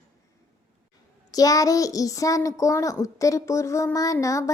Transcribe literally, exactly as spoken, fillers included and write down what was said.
ક્યારેય ઈશાન કોણ ઉત્તર-પૂર્વમાં ન.